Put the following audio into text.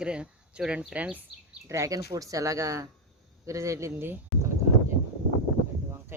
చూడండి friends, dragon fruits ఎలాగా విరజల్లింది. Garden వంకాయ.